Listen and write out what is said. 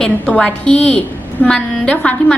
เป็นตัวที่มันด้วยความที่มัน